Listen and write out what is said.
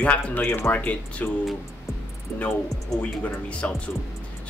You have to know your market to know who you're going to resell to. So